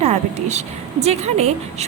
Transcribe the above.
Diabetes, যেখানে।